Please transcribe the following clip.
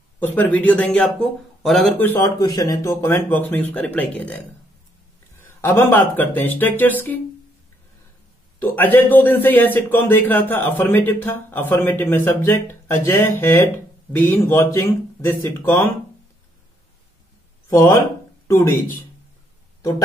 उस पर वीडियो देंगे आपको, और अगर कोई शॉर्ट क्वेश्चन है तो कमेंट बॉक्स में उसका रिप्लाई किया जाएगा। अब हम बात करते हैं स्ट्रक्चर्स की। तो अजय 2 दिन से यह सिटकॉम देख रहा था, अफर्मेटिव था। अफर्मेटिव में subject, Ajay had been watching this sitcom for 2 days। तो